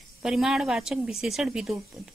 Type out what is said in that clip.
परिमाणवाचक विशेषण भी दो।